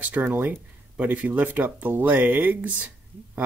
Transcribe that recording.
Externally, but if you lift up the legs,